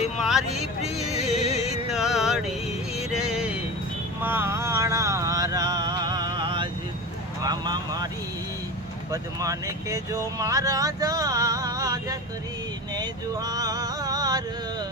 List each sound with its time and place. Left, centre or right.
0.2 s speech: centre
1.3 s music: left
1.9 s a sound: centre
3.0 s music: centre
4.2 s a sound: centre
7.4 s vehicle: centre
9.1 s speech: centre
12.9 s male singing: centre